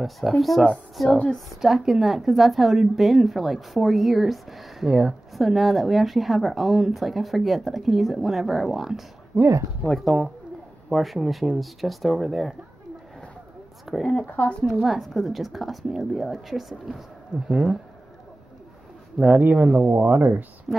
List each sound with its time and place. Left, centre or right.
0.0 s a woman's voice: centre
1.1 s a woman's voice: centre
1.6 s a woman's voice: centre
9.3 s speech: right
9.8 s a woman's voice: centre
13.9 s a woman's voice: centre
14.2 s speech: left
14.6 s a woman's voice: centre
17.5 s speech: centre
19.2 s speech: right